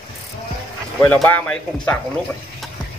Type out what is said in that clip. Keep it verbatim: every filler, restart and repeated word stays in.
Vậy là ba máy cùng sạc một lúc này.